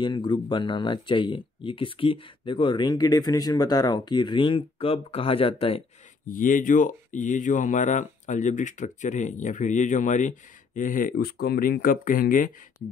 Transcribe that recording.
Group बनाना चाहिए। ये किसकी, देखो रिंग की डेफिनेशन बता रहा हूँ कि रिंग कब कहा जाता है। ये जो हमारा अल्जेब्रिक स्ट्रक्चर है या फिर ये जो हमारी ये है, उसको हम रिंग कब कहेंगे?